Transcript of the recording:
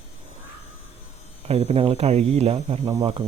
ഇതിപ്പോൾ ഞങ്ങൾ കഴുകിയില്ല, കാരണം വാക്വം.